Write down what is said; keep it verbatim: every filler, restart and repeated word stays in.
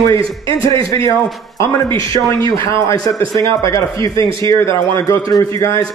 Anyways, in today's video, I'm gonna be showing you how I set this thing up. I got a few things here that I wanna go through with you guys.